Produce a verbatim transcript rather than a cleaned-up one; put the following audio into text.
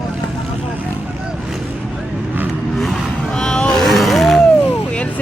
Wow! L C.